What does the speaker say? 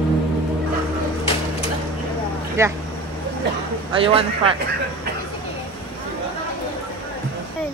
Yeah. Oh, you want the front?